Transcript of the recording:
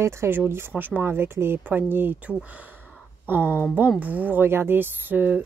Très très joli, franchement, avec les poignées et tout en bambou. Regardez ce